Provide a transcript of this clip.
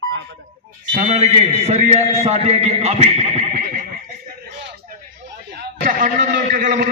ಸನಲಿಗೆ ಸರಿಯ ಸಾಟಿಯಾಗಿ ಅಭಿ 11 ಅಂಕಗಳ.